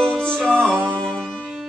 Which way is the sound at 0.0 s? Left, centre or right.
Centre.